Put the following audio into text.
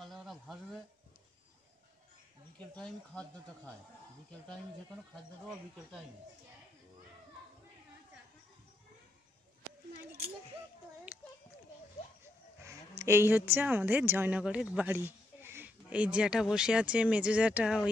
ওরা ভাসবে। বিকেল টাইম খাদ্যটা খায়, বিকেল টাইমে যে কোনো খাদ্য দেওয়া বিকেল টাইমে। এই হচ্ছে আমাদের জয়নগরের বাড়ি। এই জ্যাঠা বসে আছে, মেজো জ্যাঠা। ওই।